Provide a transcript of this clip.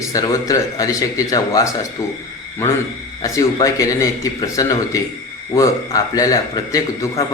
सर्वत्र आदिशक्तीचा वास असतो, म्हणून असे उपाय केल्याने ती प्रसन्न होते व आपल्याला प्रत्येक दुःखापासून.